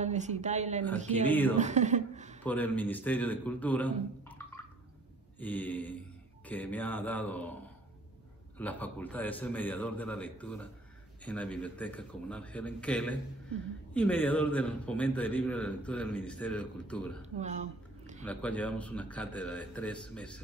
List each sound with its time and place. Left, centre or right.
0.0 s speech: centre
1.2 s a man's voice: centre
1.6 s speech: centre
2.4 s a man's voice: centre
5.4 s a man's voice: centre
8.5 s a man's voice: centre
17.4 s a sound: centre
18.2 s a man's voice: centre